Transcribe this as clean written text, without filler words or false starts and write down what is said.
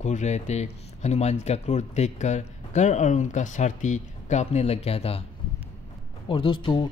घूर रहे थे। हनुमान जी का क्रोध देखकर कर्ण और उनका सारथी कांपने लग गया था। और दोस्तों,